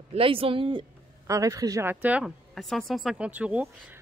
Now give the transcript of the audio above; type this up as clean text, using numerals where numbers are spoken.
Là, ils ont mis un réfrigérateur à 550 €.